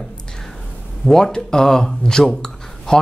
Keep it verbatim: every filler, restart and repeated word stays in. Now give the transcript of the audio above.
What a joke.